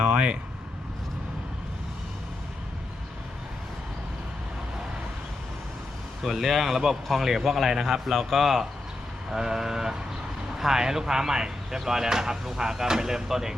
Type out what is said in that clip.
อย ส่วนเรื่องระบบคลองเหลวพวกอะไรนะครับ เราก็ ถ่ายให้ลูกค้าใหม่เรียบร้อยแล้วนะครับ ลูกค้าก็ไปเริ่มต้นเอง